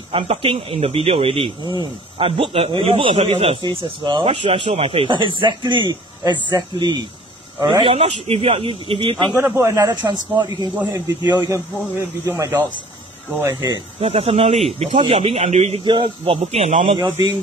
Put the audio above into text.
I'm talking in the video already. I book you book a services. Face as well. Why should I show my face? Exactly. Exactly. Alright. If you are not, if you I'm gonna book another transport. You can go ahead and video. You can go ahead and video my dogs. Go ahead. Yeah, definitely. Because you are being unreasonable for booking a normal. You're being.